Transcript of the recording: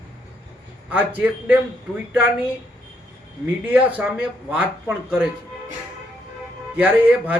આ check dam તૂટ્યાની media સામે વાત પણ કરે છે, ત્યારે એ.